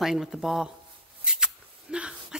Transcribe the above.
Playing with the ball. No,